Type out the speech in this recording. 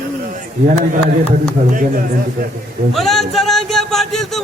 यानंतर अजय पाटील साळुंके यांना विनंती करतो. मनोज जरांगे पाटील.